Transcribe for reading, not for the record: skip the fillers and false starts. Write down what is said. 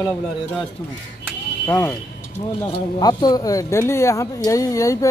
बुला रहे थे आज तुम्हें। कहाँ है? आप तो डेली यहाँ पे यहीं पे।